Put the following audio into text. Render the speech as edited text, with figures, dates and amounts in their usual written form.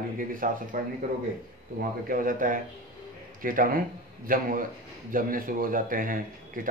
की भी साफ सफाई नहीं करोगे तो वहाँ पे क्या हो जाता है, कीटाणु जमने शुरू हो जाते हैं।